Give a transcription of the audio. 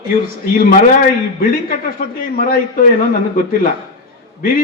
ಇವ್ರು ಇಲ್ಲಿ ಮರ, ಈ ಬಿಲ್ಡಿಂಗ್ ಕಟ್ಟೋಷ್ಟೊತ್ತಿಗೆ ಈ ಮರ ಇತ್ತೋ ಏನೋ ನನಗೆ ಗೊತ್ತಿಲ್ಲ. ಬಿ.ವಿ.